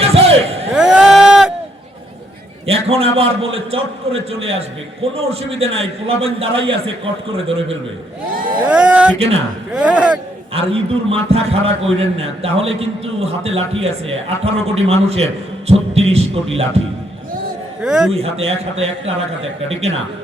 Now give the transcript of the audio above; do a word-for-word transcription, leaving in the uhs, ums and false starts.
গেছে। এখন আবার বলে চট করে চলে আসবে, কোনো অসুবিধা নাই, পোলাপাইন দাঁড়াই আছে, কট করে ধরে ফেলবে, ঠিক না? আর ইঁদুর মাথা খাড়া কইরেন না, তাহলে কিন্তু হাতে লাঠি আছে। আঠারো কোটি মানুষের ছত্রিশ কোটি লাঠি, দুই হাতে, এক হাতে একটা আর এক হাতে একটা, ঠিক না?